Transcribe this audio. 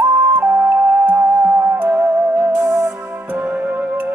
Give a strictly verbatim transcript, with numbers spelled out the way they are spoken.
(no speech)